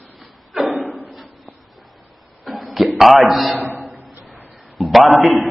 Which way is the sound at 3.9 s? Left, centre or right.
Right.